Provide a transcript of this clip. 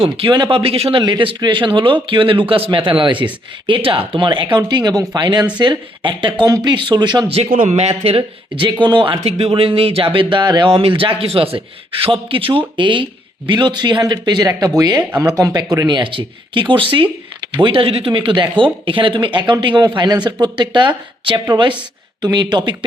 QnA পাবলিকেশনের latest creation হলো QnA Lucas math analysis. এটা তোমার অ্যাকাউন্টিং এবং ফাইন্যান্সের একটা কমপ্লিট সলিউশন। যে কোনো ম্যাথের, যে কোনো আর্থিক বিবরণী, জাবেদা, রেওয়ামিল, যা কিছু আছে সব কিছু এই বিলো 300 পেজের একটা বইয়ে আমরা কম্প্যাক্ট করে নিয়ে আসছি। কি করছি, বইটা যদি তুমি একটু দেখো, এখানে তুমি অ্যাকাউন্টিং এবং ফাইন্যান্সের প্রত্যেকটা চ্যাপ্টার ওয়াইজ তুমি টপিক।